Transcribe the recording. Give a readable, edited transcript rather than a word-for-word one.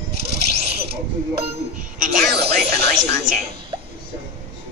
And now a word from our sponsor.